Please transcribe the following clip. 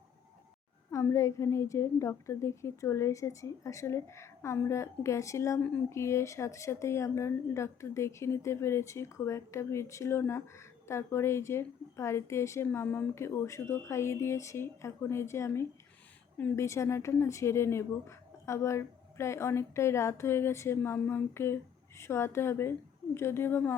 আমরা এখানে এই যে ডক্টর দেখিয়ে চলে এসেছি। আসলে আমরা গেছিলাম, গিয়ে সাথে সাথেই আমরা ডাক্তার দেখিয়ে নিতে পেরেছি, খুব একটা ভিড় ছিল না। তারপরে এই যে বাড়িতে এসে মামামকে ওষুধও খাইয়ে দিয়েছি। এখন এই যে আমি বিছানাটা না ঝেড়ে নেব। আবার প্রায় অনেকটাই রাত হয়ে গেছে, মাম্মামকে শোয়াতে হবে। যদিও বা।